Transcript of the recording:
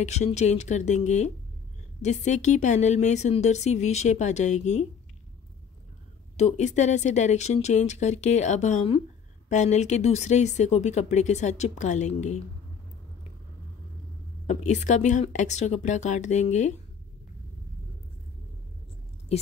Direction change कर देंगे, जिससे कि पैनल में सुंदर C V shape आ जाएगी। तो इस तरह से डायरेक्शन चेंज करके अब हम पैनल के दूसरे हिस्से को भी कपड़े के साथ चिपका लेंगे। अब इसका भी हम एक्स्ट्रा कपड़ा काट देंगे। इस